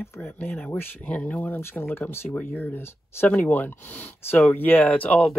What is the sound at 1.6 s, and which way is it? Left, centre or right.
Speech, left.